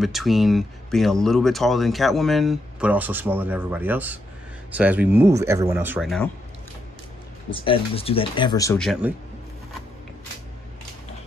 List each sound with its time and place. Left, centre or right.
0.0 s speech: centre
7.5 s speech: centre
9.0 s speech: centre